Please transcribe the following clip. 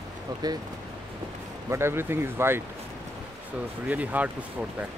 Okay, but everything is white, so it's really hard to spot that.